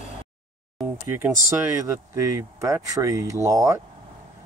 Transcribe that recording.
And you can see that the battery light